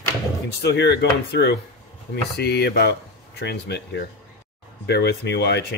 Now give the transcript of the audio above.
You can still hear it going through. Let me see about transmit here. Bear with me while I change.